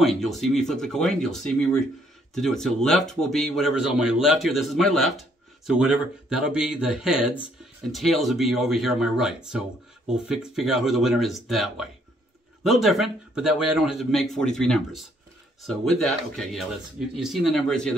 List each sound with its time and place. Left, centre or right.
0.0 s speech: centre
16.4 s speech: centre